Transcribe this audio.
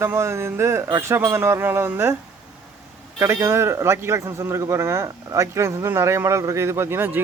நம்ம வந்து ரக்ஷாபந்தன் வரனால வந்து கடைக்கு வந்து ராக்கி கலெக்ஷன்ஸ் வந்துருக்கு பாருங்கள். ராக்கி கலெக்ஷன்ஸ் வந்து நிறைய மாடல் இருக்குது. இது பார்த்தீங்கன்னா.